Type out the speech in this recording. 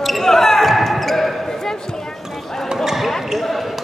Nazywam się Joanna.